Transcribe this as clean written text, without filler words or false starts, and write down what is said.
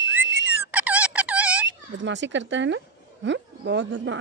बदमाशी करता है ना? बहुत बदमाश।